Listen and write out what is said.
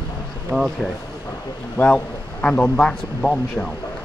Okay. Well, and on that bombshell,